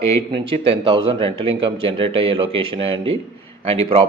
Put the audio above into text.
8 నుంచి 10,000 rental income generate అయ్యే లొకేషనే అండి. అండ్ ఈ ప్రాపర్టీ.